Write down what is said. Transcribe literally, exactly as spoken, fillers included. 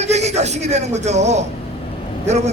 빨갱이 자식이 되는 거죠. 여러분.